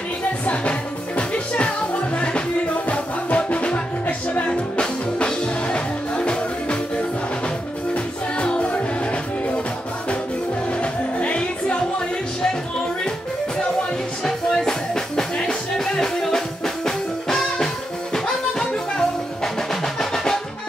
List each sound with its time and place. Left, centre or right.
0.5 s music: left
10.7 s music: left
14.2 s music: centre